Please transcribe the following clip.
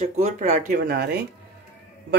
चकोर पराठे बना रहे हैं।